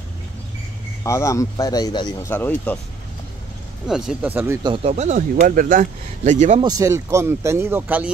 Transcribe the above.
Adán Pereira dijo, saluditos. Bueno, saluditos a todos. Bueno, igual, ¿verdad? Le llevamos el contenido caliente.